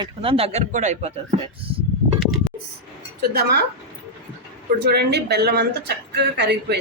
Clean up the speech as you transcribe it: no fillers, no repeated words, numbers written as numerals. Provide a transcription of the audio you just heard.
పెట్టుకుందాం, దగ్గరకు కూడా అయిపోతుంది ఫ్రెండ్స్. చూద్దామా? ఇప్పుడు చూడండి, బెల్లం అంతా చక్కగా కరిగిపోయింది.